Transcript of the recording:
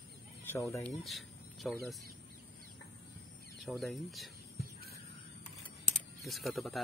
14 inch, 14 inch इसका तो बता।